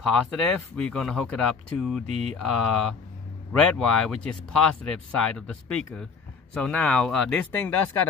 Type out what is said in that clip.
Positive, we're gonna hook it up to the red wire, which is positive side of the speaker. So now this thing does got